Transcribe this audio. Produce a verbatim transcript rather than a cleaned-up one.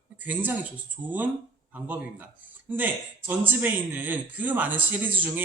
굉장히 좋- 좋은 방법입니다. 근데 전집에 있는 그 많은 시리즈 중에